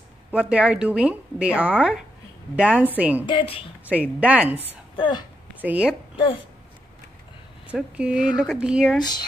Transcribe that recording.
What they are doing? They are dancing. Dancing. Say dance. Say it. Dance. It's okay. Look at here.